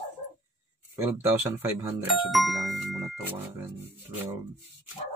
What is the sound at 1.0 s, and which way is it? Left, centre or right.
Speech, centre.